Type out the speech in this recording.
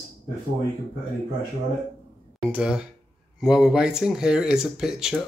Before you can put any pressure on it. And while we're waiting, here is a picture